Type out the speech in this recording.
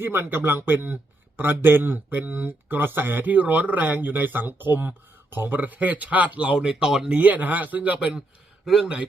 ที่มันกำลังเป็นประเด็นเป็นกระแสที่ร้อนแรงอยู่ในสังคมของประเทศชาติเราในตอนนี้นะฮะซึ่งก็เป็นเรื่องไหน